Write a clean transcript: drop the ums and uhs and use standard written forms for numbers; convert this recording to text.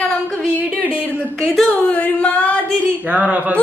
നമുക്ക് വീഡിയോ ഇടായിരുന്നു. ഇത് ഒരുമാതിരി. ക്യാമറ.